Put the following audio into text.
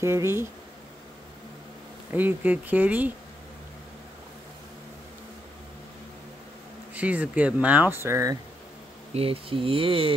Kitty? Are you a good kitty? She's a good mouser. Yes, she is.